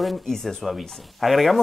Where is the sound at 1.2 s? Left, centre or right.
Centre.